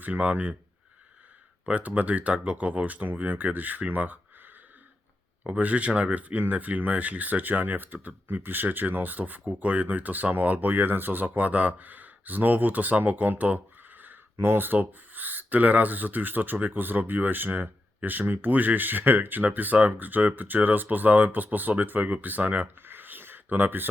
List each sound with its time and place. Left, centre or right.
0.0 s speech: right
1.6 s speech: right
5.5 s speech: right
14.3 s speech: right